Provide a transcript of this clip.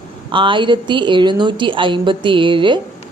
1757.